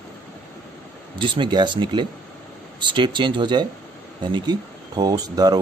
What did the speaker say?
जिसमें गैस निकले, state change हो जाए, यानी कि ठोस, द्रव,